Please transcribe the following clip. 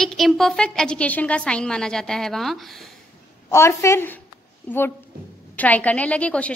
एक imperfect education का sign माना जाता है वहाँ। और फिर वो ट्राई करने लगे, कोशिश।